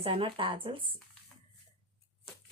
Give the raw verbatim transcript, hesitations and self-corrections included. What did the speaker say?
Designer tassels.